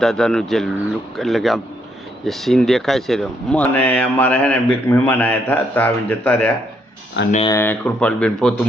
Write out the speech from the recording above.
દાદાનું જે લુક, એટલે કે આમ જે સીન દેખાય છે અને અમારે હે ને બે મહેમાન આવ્યા હતા, તો આવીને જતા રહ્યા અને કૃપાલબેન પોતું.